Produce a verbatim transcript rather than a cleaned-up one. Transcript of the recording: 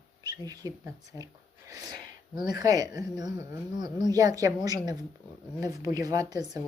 Вже рідна церква. Ну, нехай, ну, ну, ну як я можу не, в- не вболівати за